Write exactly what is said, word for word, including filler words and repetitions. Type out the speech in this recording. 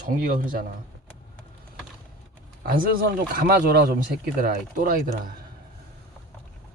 전기가 흐르잖아. 안 쓰는 선은 좀 감아줘라 좀 새끼들아, 이 또라이들아.